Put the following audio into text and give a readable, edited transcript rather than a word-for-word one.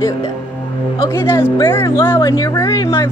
Okay, that's very loud and you're ruining my